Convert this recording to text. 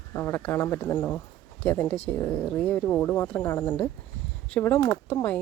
അവിടെ കാണാൻ പറ്റുന്നുണ്ടോ? എനിക്കതിന്റെ ചെറിയൊരു ബോർഡ് മാത്രം കാണുന്നുണ്ട്. പക്ഷെ ഇവിടെ മൊത്തം.